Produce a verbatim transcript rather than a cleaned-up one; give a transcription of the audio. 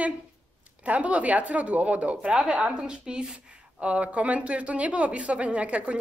Tam bolo viacero dôvodov. Práve Anton Spies komentuje, že to nebolo vyslovene nejaké ako